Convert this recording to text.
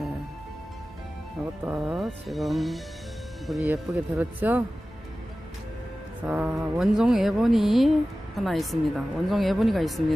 이것도 지금 물이 예쁘게 들었죠? 자, 원종 에보니 하나 있습니다. 원종 에보니가 있습니다.